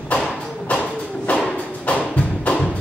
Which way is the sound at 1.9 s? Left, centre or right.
Left.